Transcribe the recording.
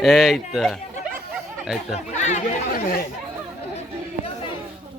এই তো, এই তো।